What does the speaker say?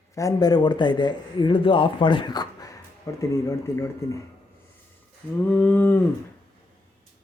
Fan ಬೇರೆ ಓಡ್ತಾ ಇದೆ, ಇಳಿದು ಆಫ್ ಮಾಡಬೇಕು. ನೋಡ್ತೀನಿ ನೋಡ್ತೀನಿ ನೋಡ್ತೀನಿ.